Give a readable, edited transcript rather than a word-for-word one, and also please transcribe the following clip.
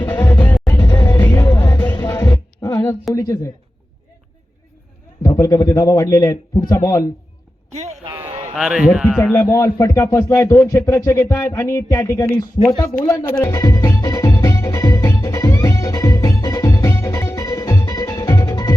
हा, चोलीचेच आहे. धावफलकामध्ये धावा वाढलेल्या आहेत. पुढचा बॉल. अरे. वरती चढला बॉल, फटका फसलाय. दोन क्षेत्ररक्षक येत आहेत आणि त्या ठिकाणी स्वतः गोलंदाज.